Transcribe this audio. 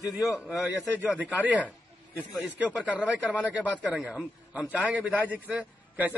ऐसे जो अधिकारी हैं इसके ऊपर कार्रवाई करवाने की बात करेंगे। हम चाहेंगे विधायक जी से कैसे।